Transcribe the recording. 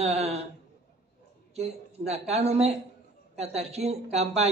Και να κάνουμε καταρχήν καμπάνια.